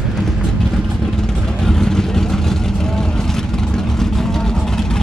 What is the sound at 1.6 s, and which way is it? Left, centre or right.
Vehicle, centre.